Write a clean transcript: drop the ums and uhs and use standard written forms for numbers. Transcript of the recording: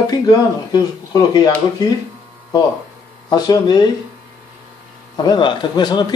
Pingando. Aqui eu coloquei água aqui, ó, acionei, tá vendo lá? Tá começando a